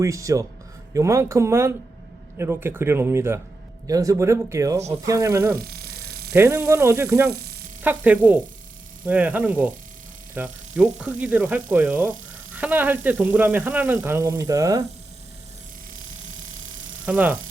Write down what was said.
보이시죠? 요만큼만 이렇게 그려 놓습니다. 연습을 해볼게요. 어떻게 하냐면은 대는 건 어제 그냥 탁 대고, 네, 하는 거. 자, 요 크기대로 할 거예요. 하나 할 때 동그라미 하나는 가는 겁니다. 하나.